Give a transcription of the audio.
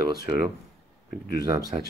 Basıyorum. Çünkü düzlemsel.